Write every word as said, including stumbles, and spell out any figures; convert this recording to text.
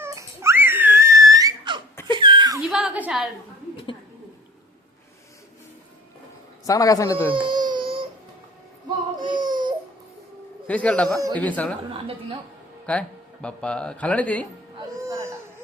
ही बघा कशा आरडते. सांग ना, काय सांगितलं तर? फिनिश केला डबा टिफिन सगळा? आणलं तिनं. काय बाप्पा, खाल्ला नाही तिने? आलूच पराठा.